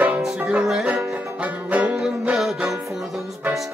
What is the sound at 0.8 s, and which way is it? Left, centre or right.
Music, right.